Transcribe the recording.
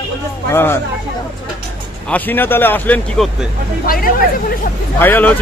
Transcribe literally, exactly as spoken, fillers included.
হ্যাঁ হ্যাঁ আসি না, তাহলে আসলেন কি করতে? ভাইরাল হয়েছে।